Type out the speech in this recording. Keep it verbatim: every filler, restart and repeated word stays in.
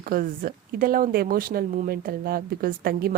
Because ಇದೆಲ್ಲ ಒಂದು emotional moment ಅಲ್ವಾ? Because ತಂಗಿ.